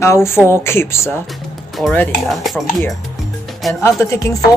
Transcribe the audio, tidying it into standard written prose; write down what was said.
Out 4 cubes already from here. And after taking 4